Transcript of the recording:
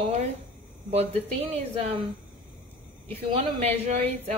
Oil. But the thing is, if you want to measure it, I